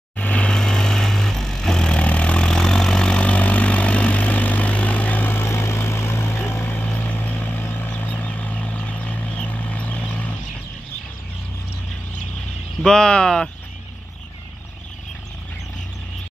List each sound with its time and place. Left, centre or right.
0.2 s vehicle: centre
12.8 s speech: centre